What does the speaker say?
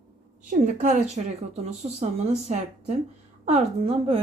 Şimdi kara çörek otunu, susamını serptim. Ardından böyle.